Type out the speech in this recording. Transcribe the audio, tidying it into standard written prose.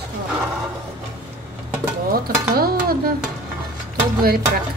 Ó. Volta todo ele pra cá.